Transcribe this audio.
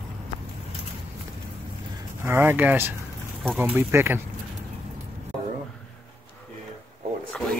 All right, guys, we're gonna be picking. Clean.